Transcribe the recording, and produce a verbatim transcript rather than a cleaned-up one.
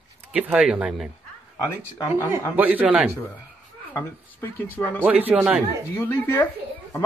Give her your name then. I need to, I'm, I'm, I'm What is your name? To her. I'm speaking to her. I'm not What is your name? Do you live here? Am